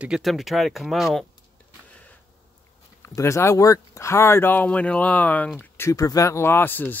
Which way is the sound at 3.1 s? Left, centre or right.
Left.